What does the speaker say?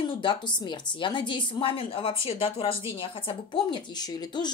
Дату смерти. Я надеюсь, мамин вообще дату рождения хотя бы помнит еще или тоже.